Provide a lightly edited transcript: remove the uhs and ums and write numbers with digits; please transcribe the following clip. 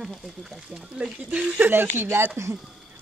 Equitación. La equidad.